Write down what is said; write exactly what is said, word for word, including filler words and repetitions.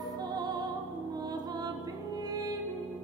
Form of a baby.